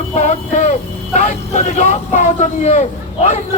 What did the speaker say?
মুহূর্তে দায়িত্ব থেকে অব্যাহত নিয়ে।